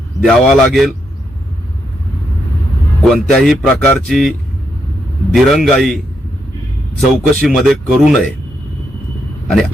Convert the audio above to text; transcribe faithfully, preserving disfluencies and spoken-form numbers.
द्यावा लागेल. कोणत्याही प्रकारची दिरंगाई चौकशीमध्ये करू नये आणि.